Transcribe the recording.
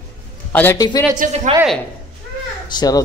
अच्छा टिफिन अच्छे से खाए? चलो।